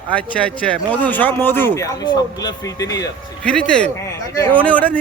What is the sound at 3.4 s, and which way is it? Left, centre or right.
Speech, centre.